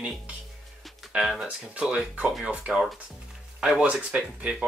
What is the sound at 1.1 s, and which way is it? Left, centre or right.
Speech, centre.